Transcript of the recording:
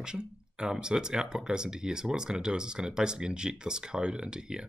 Function. So its output goes into here. So what it's going to do is it's going to basically inject this code into here.